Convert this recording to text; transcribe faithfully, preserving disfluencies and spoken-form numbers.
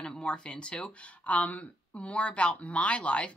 Morph into. Um, more about my life.